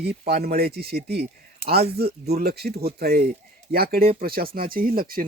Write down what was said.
ही पानमळ्याची शेती आज दुर्लक्षित होत आहे. याकडे प्रशासनाचेही लक्ष.